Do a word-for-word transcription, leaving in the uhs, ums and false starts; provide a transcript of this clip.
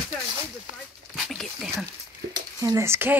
Let me get down in this cave.